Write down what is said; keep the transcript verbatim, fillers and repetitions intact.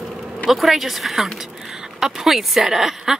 Look what I just found. A poinsettia.